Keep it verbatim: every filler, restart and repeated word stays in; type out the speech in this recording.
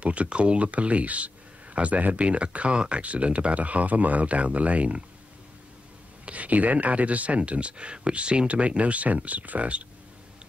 To call the police, as there had been a car accident about a half a mile down the lane. He then added a sentence which seemed to make no sense at first.